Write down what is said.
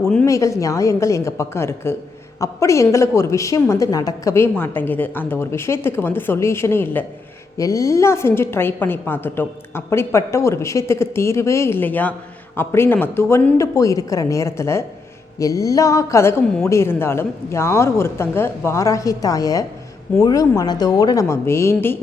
உண்மைகள் நியாயங்கள் எங்கள் பக்கம் இருக்குது. அப்படி எங்களுக்கு ஒரு விஷயம் வந்து நடக்கவே மாட்டேங்குது, அந்த ஒரு விஷயத்துக்கு வந்து சொல்யூஷனே இல்லை, எல்லாம் செஞ்சு ட்ரை பண்ணி பார்த்துட்டோம், அப்படிப்பட்ட ஒரு விஷயத்துக்கு தீர்வே இல்லையா அப்படின்னு நம்ம துவண்டு போய் இருக்கிற நேரத்தில் எல்லா கதகும் மூடி இருந்தாலும் யார் ஒருத்தங்க வாராகி தாயை முழு மனதோடு நம்ம வேண்டி.